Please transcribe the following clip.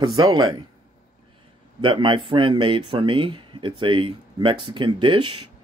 Pozole that my friend made for me. It's a Mexican dish.